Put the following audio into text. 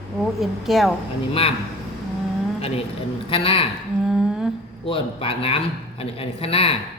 โอ้เอ็นแก้ว อันนี้ม้าม อืม อันนี้อันข้างหน้า อืม อ้วนปากน้ำอันนี้ข้างหน้า